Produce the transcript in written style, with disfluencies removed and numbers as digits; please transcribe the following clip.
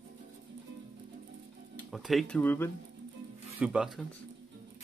I'll take the ribbon, two buttons.